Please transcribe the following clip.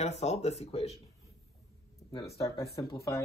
Got to solve this equation. I'm going to start by simplifying.